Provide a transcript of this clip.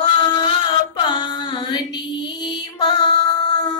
पानी।